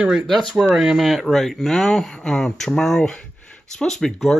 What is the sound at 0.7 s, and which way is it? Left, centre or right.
Speech, centre.